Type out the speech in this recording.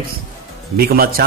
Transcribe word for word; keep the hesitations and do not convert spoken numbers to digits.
మీకు మా ఛానల్.